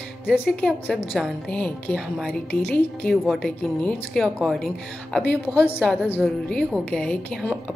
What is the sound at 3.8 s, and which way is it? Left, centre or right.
Speech, centre.